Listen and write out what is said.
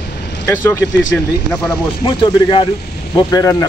Es so ki tisin li, N na fala bos muitu obrigadu, bo peran na